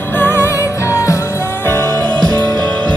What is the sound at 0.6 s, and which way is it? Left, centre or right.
Music, left.